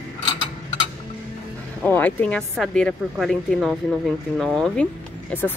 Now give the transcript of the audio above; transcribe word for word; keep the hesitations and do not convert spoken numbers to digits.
Ó, aí tem a assadeira por quarenta e nove reais e noventa e nove centavos. Essa